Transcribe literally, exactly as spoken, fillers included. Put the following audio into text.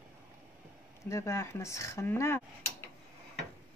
دابا حنا سخناه.